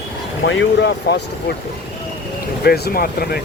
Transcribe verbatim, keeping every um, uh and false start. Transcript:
Mayura fast food, veg మాత్రమే.